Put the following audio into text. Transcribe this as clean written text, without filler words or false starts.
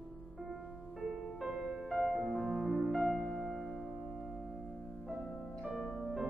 (no speech)